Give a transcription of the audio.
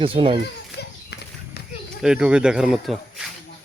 কিছু নাই, এইটুকুই দেখার মতো।